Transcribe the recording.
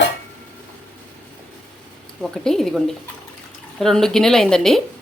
ఒకటి, ఇదిగోండి 2 గిన్నెలు అయిందండి.